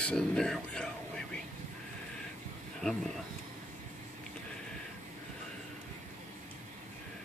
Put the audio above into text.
And there we go, baby. Come on.